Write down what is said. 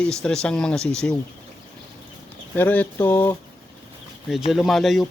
Stress ang mga sisiw. Pero ito, medyo lumalayo.